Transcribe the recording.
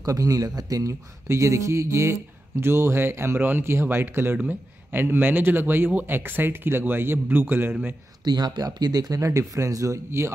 कभी नहीं लगाते न्यू। तो ये देखिए, ये जो है एमरॉन की है वाइट कलर में, एंड मैंने जो लगवाई है वो एक्साइट की लगवाई है ब्लू कलर में। तो यहाँ पे आप ये देख लेना डिफरेंस जो है, ये।